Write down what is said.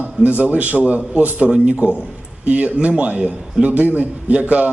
Не залишила осторонь нікого. І немає людини, яка